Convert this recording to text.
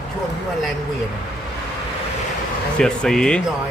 ช่วงที่ว่าแรงเหวี่ยง เสียดสี จอย